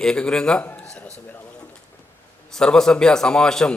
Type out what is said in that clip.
ఏకగ్రీవంగా సర్వసభ్య సమావేశం.